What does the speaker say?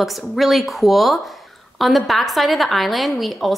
Looks really cool. On the back side of the island, we also